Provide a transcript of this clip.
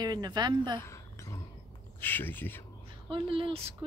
In November. God, I'm shaky. Oh, the little squid.